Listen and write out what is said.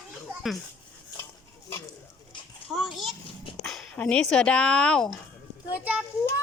ห้องอีก อันนี้เสือดาว เสือจากัว